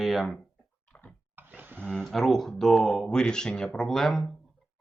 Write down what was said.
Рух до вирішення проблем.